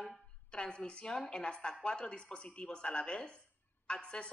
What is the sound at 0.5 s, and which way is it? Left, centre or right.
A woman's voice, left.